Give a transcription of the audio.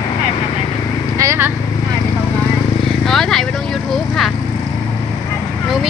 อะไรนะคะ ถ่ายไปลง อ๋อ ถ่ายไปลง YouTube ค่ะ หนูมี